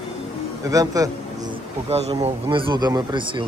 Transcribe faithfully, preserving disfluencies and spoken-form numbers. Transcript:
Ідемте, покажемо внизу, де ми присіли.